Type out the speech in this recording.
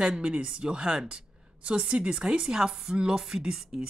10 minutes, your hand. So see this, can you see how fluffy this is?